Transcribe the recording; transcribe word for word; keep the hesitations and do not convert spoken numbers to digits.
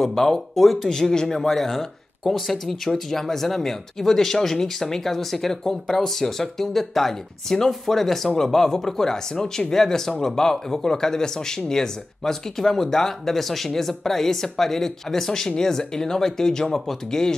Global, oito gigas de memória RAM com cento e vinte e oito de armazenamento. E vou deixar os links também caso você queira comprar o seu. Só que tem um detalhe, se não for a versão global, eu vou procurar. Se não tiver a versão global, eu vou colocar da versão chinesa. Mas o que que vai mudar da versão chinesa para esse aparelho aqui? A versão chinesa, ele não vai ter o idioma português,